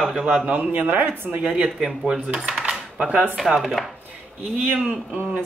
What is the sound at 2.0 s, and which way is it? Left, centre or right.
Cutlery, centre.